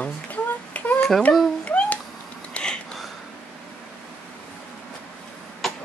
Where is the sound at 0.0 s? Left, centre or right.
Left.